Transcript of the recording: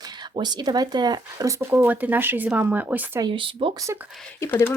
Ось, і давайте розпаковувати наш з вами ось цей ось боксик і подивимося.